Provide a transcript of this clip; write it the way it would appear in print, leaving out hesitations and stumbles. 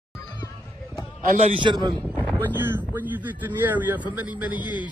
And ladies and gentlemen, when you've lived in the area for many, many years,